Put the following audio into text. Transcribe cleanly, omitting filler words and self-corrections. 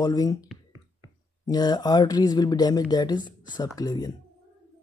Involving arteries will be damaged, that is subclavian.